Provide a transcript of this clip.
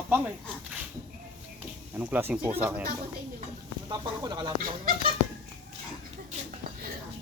Tapang eh. Anong klaseng pusa kaya ito? Matapang ako, nakalapit ako naman.